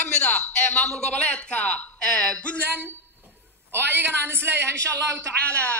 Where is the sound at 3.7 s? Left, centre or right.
Right.